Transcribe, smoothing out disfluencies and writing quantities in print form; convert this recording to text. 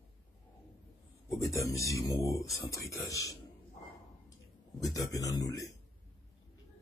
Bobeta musique moko sans tricage, bobeta mpe na ndule.